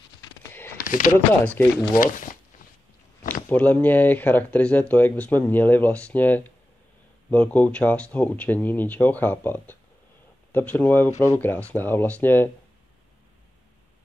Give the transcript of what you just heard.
Je to docela hezký úvod. Podle mě charakterizuje to, jak bychom měli vlastně velkou část toho učení Nietzscheho chápat. Ta předmluva je opravdu krásná a vlastně.